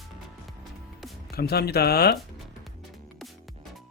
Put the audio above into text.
감사합니다.